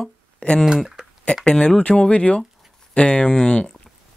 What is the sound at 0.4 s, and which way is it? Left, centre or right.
Speech, left.